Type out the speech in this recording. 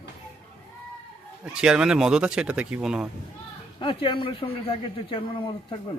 চেয়ারম্যানের মদত আছে এটাতে, কি মনে হয়? হ্যাঁ, চেয়ারম্যানের সঙ্গে থাকে তো চেয়ারম্যানের মদত থাকবে না।